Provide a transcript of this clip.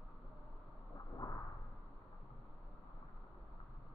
(no speech)